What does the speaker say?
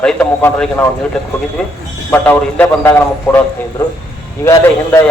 ರೈತ ಮುಖಂಡರಿಗೆ ನಾವು ನೀಡ್ಲಿಕ್ಕೆ ಹೋಗಿದ್ವಿ. ಬಟ್ ಅವ್ರು ಇಲ್ಲೇ ಬಂದಾಗ ನಮಗೆ ಕೊಡು ಅಂತ ಹೇಳಿದ್ರು. ಈಗಾಗಲೇ ಹಿಂದೆ.